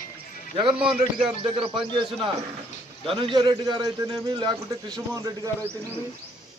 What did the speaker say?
జగన్మోహన్ రెడ్డి గారి దగ్గర పనిచేసిన ధనంజయ రెడ్డి గారు అయితేనేమి, లేకుంటే కృష్ణమోహన్ రెడ్డి గారు అయితేనేమి,